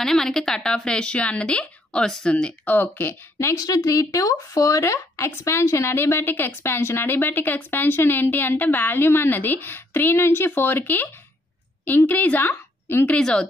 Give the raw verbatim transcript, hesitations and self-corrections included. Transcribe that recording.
మనకి cut off ratio అన్నది వస్తుంది. Okay, next three to four expansion, adiabatic expansion. Adiabatic expansion ఏంటి అంటే వాల్యూమ్ అన్నది త్రీ నుంచి ఫోర్కి ఇంక్రీజా ఇంక్రీజ్ అవుతుంది.